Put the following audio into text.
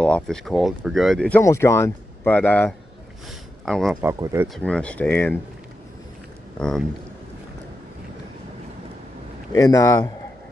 Off this cold for good. It's almost gone, but I don't want to fuck with it, so I'm gonna stay in. And